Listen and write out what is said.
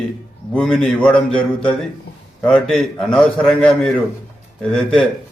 భూమిని ఇవ్వడం జరుగుతుంది. కాబట్టి అనవసరంగా మీరు ఏదైతే